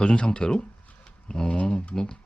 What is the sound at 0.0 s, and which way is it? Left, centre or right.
Speech, left.